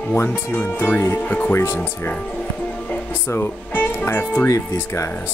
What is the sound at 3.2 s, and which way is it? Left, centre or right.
Speech, left.